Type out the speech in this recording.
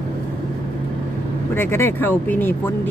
ผู้ใดก็ได้ข้าวปีนี้ฝนด